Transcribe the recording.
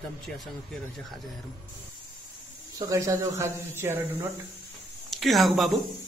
चियासँग के रहेछ खाजा हेरौँ। सो गाइस, आज खाजा चिया र डोनट। के खाएको बाबु?